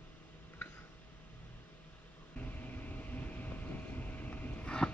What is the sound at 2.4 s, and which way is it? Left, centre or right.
Vehicle, left.